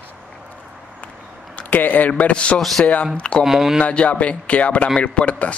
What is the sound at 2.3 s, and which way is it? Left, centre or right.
Speech, left.